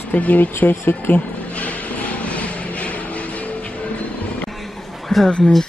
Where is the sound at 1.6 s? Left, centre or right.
Left.